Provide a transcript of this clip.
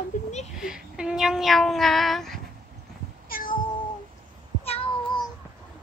안녕, 야옹아. 야옹. 야옹.